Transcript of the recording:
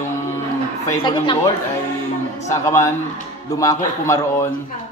Yung favor ng Lord ay saan ka man dumako, pumaroon.